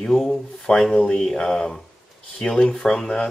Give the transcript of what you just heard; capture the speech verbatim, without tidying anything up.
You finally um, healing from that?